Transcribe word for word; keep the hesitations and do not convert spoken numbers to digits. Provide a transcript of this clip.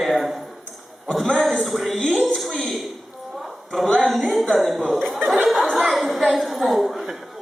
От мене з української проблем ніде не було. Ви знаєте українську мову.